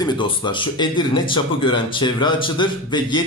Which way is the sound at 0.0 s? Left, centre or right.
Centre.